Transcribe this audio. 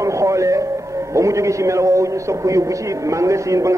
Xoolee ba mu jóge ci melo woowu, ñu soog ko yóbbu ci magasin ba nga.